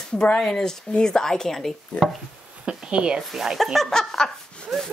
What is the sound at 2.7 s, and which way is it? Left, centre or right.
Speech, centre.